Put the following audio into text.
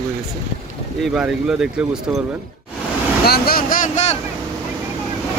গেছে। এই বাড়িগুলো দেখলে বুঝতে পারবেন। যান যান যান যান।